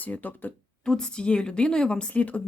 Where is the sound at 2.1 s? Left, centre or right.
Left.